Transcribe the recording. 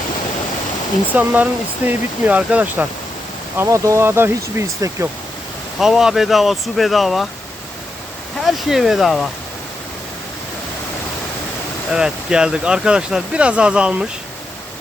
İnsanların isteği bitmiyor arkadaşlar. Ama doğada hiçbir istek yok. Hava bedava, su bedava. Her şey bedava. Evet, geldik arkadaşlar, biraz azalmış.